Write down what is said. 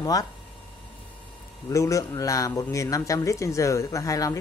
Lưu lượng là 1.500 lít trên giờ, tức là 25 lít.